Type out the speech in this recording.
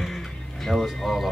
That was all.